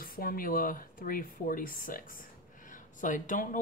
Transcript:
Formula 346. So I don't know.